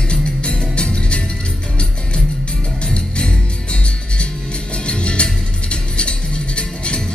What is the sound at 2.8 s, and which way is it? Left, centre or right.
Music, left.